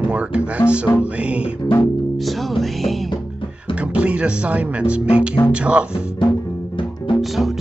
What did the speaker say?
Homework, that's so lame. So lame. Complete assignments make you tough. So